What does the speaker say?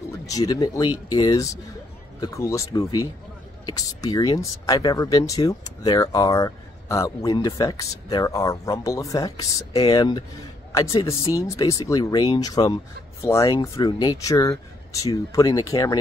Legitimately is the coolest movie experience I've ever been to. There are wind effects, there are rumble effects, and I'd say the scenes basically range from flying through nature to putting the camera.